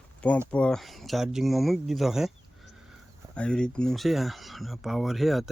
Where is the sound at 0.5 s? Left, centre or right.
Centre.